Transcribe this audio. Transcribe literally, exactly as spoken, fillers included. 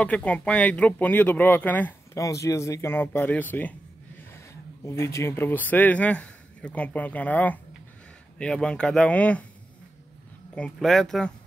Que acompanha a hidroponia do Broca, né? Tem uns dias aí que eu não apareço aí. Um vidinho pra vocês, né? Que acompanha o canal. E a bancada um completa.